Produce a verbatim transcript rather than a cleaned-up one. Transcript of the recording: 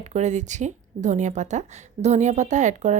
করে দিচ্ছি ধনিয়া পাতা। ধনিয়া পাতা অ্যাড করার।